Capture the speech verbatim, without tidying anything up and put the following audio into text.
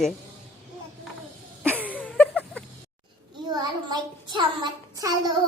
You are my chamachalo.